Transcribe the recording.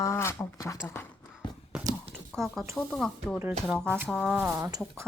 맞아. 조카가 초등학교를 들어가서 조카.